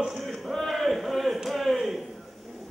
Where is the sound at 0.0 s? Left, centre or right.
Centre.